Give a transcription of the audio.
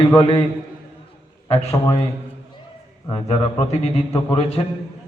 ভলিবলে একসময় যারা প্রতিনিধিত্ব করেছেন।